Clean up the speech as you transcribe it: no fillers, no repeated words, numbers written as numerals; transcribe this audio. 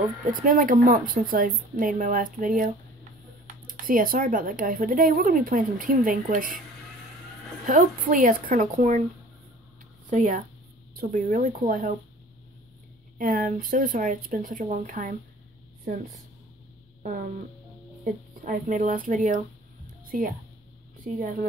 It's been like a month since I've made my last video. So yeah, sorry about that, guys. But today we're going to be playing some Team Vanquish. Hopefully as Colonel Corn. So yeah, this will be really cool, I hope. And I'm so sorry it's been such a long time since I've made a last video. So yeah, see you guys in the